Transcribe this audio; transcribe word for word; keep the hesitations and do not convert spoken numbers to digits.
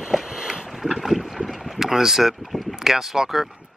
There's a gas locker.